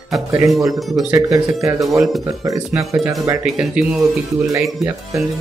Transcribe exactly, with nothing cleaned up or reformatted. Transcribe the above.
आप current wallpaper को set कर सकते हैं as a wallpaper, पर इसमें आपका ज़्यादा बैटरी कंज्यूम होगा क्योंकि वो लाइट भी आपका कंज्यूम।